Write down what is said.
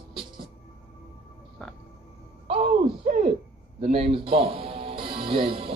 Oh shit! The name is Bond. James Bond.